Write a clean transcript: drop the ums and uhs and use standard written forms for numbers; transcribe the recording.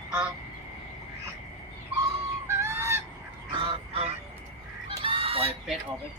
ปล่อยเป็ดออกไป